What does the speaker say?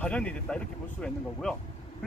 발현이 됐다 이렇게 볼 수가 있는 거고요.